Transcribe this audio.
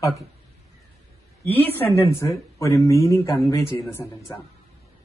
Okay, ഈ sentence ഒരു meaning convey ചെയ്യുന്ന സെന്റൻസ് ആണ്.